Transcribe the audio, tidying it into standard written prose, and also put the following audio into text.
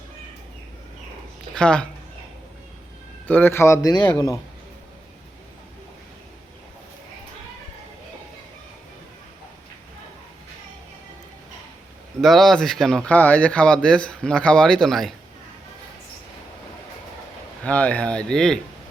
খা, তোরে খাবার দিনই এখনো। দাঁড়া আছিস কেন? খা, এই যে খাবার দেশ না, খাবারই তো নাই। হায় হায় রে।